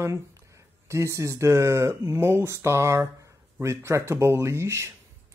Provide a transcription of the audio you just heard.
This is the Mostar retractable leash.